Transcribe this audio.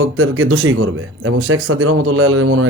দোষী করবে এবং শেখ সাদি রহমতুল্লাহ আলাইহির মনে।